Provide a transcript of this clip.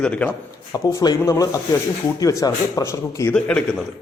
ചെയ്തെടുക്കണം. അപ്പോൾ ഫ്ലെയിം നമ്മൾ അത്യാവശ്യം കൂട്ടി വെച്ചാണ് പ്രഷർ കുക്ക് ചെയ്ത് എടുക്കുന്നത്.